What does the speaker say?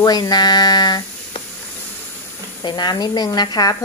ด้วยนะ ใส่น้ำนิดนึงนะคะ